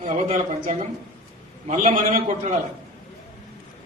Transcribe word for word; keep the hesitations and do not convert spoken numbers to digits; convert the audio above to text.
అది అబద్ధాల పంచాంగం. మళ్ళా మనమే కొట్లాడాలి.